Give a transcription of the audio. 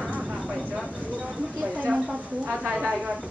เมื่อกี้ใครมาปลาทู เอาถ่ายถ่ายก่อน